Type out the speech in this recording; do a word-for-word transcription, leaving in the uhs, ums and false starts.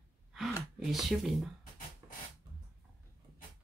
Oh, il est sublime.